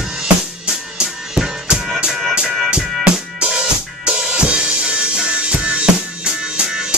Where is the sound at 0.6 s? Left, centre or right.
Centre.